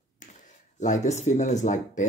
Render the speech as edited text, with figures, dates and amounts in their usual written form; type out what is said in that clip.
Like, this female is like